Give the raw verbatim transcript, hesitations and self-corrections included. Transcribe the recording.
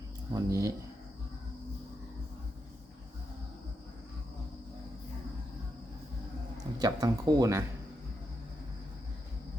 วันนี้ ต้องจับทั้งคู่นะ